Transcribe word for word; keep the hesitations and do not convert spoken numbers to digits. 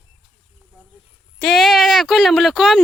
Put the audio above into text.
তে কইলাম বলে কম।